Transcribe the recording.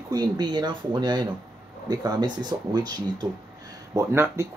Queen Bee inna phone yah, yuh know, because mi see something wid she too. But not di